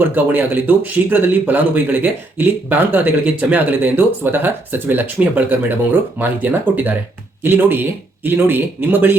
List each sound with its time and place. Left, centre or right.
0.0 s speech: right